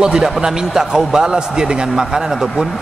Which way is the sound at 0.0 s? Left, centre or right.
Centre.